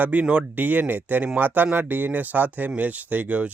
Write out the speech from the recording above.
નબીનો DNA તેની માતાના DNA સાથે મેચ થઈ ગયો છે.